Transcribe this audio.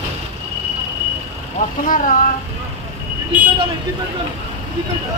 వస్తున్నారా?